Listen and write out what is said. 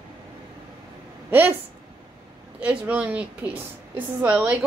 This is a really neat piece. This is a Lego